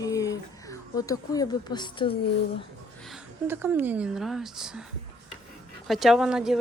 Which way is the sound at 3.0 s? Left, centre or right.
Centre.